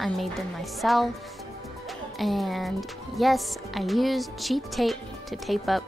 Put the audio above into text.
I made them myself. And yes, I used cheap tape to tape up.